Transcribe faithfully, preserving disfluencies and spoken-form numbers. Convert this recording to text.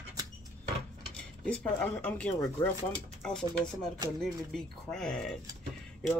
This part, I'm, I'm getting regretful. I'm also getting somebody could literally be crying. You know